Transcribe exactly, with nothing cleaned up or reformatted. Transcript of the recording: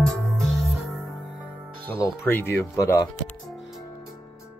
It's a little preview, but uh,